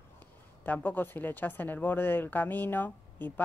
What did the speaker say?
Tampoco si le echás en el borde del camino y